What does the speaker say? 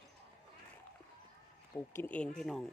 ปลูกกินเองพี่น้อง